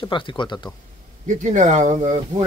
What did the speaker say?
Και πρακτικότατο. Γιατί να, πού.